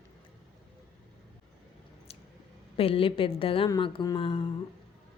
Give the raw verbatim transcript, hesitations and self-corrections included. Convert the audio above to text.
పెళ్ళి పెద్దగా మాకు మా.